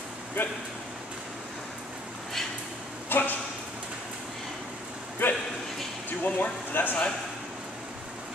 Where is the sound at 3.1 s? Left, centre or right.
Left.